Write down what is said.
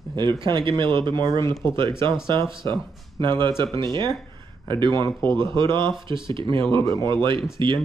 It would kind of give me a little bit more room to pull the exhaust off. So now that it's up in the air, I do want to pull the hood off just to get me a little bit more light into the